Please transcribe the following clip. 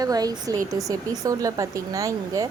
Guys, latest எபிசோடில் பார்த்தீங்கன்னா இங்கே.